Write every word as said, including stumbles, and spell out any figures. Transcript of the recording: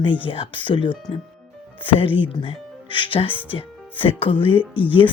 Не є абсолютним. Це рідне щастя, це коли є.